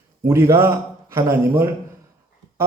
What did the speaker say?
우리가 하나님을